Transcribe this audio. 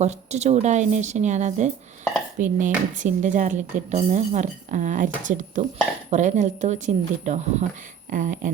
കുറച്ച് ചൂടായതിന് ശേഷം ഞാനത് പിന്നെ മിക്സിന്റെ ജാറിലേക്ക് ഇട്ടൊന്ന് അരിച്ചെടുത്തു. കുറേ നിലത്ത് ചിന്തിട്ടോ.